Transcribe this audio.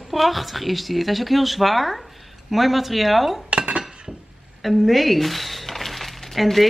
Prachtig is dit. Hij is ook heel zwaar. Mooi materiaal. Een mees. En deze.